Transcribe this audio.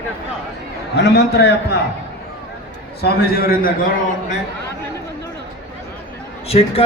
Hanumantharayappa ಸ್ವಾಮೀಜಿಯವರಿಂದ ಗೌರವಾರ್ಪಣೆ. Shankar.